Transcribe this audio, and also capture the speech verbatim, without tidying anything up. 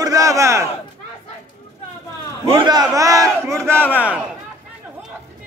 मुर्दाबाद मुर्दाबाद मुर्दाबाद।